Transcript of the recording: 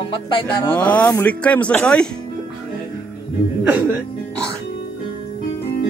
Matay taro. Ah, mulikay mo sa kay.